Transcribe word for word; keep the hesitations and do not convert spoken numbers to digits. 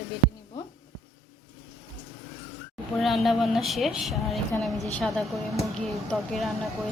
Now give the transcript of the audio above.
বেটে নিব। উপরে রান্না বান্না শেষ। আর এখানে আমি যে সাদা করে মুরগির তরকারি রান্না করে।